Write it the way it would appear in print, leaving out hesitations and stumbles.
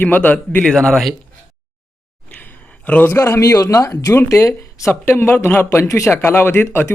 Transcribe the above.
ही मदत दिली जाणार आहे. रोजगार हमी योजना जून ते सप्टेंबर 2025 या कालावधीत.